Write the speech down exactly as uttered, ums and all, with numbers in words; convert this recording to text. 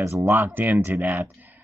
Locked into that.